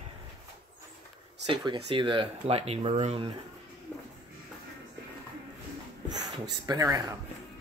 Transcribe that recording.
See if we can see the lightning maroon. We spin around.